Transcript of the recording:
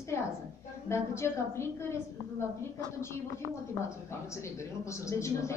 Dacă CEC aplică, îl aplică, atunci ei vor fi motivați să o facă. Am înțeleg, dar eu nu pot să răspund. Deci nu.